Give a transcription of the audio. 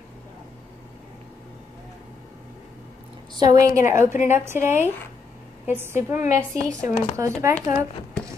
So we ain't gonna open it up today. It's super messy, so we're gonna close it back up.